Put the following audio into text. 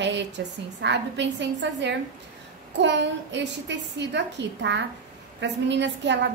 Assim, sabe? Pensei em fazer com este tecido aqui, tá? Para as meninas que ela